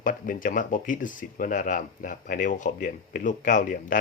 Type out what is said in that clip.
วัดเบญจมบพิตรดุสิตวนารามนะครับภายในวงขอบเหรียญเป็นรูปเก้าเหลี่ยมด้าน